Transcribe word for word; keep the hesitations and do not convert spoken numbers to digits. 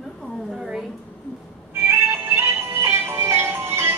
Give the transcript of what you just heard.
No. Sorry.